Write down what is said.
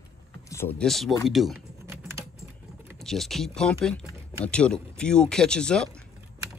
So this is what we do. Just keep pumping until the fuel catches up.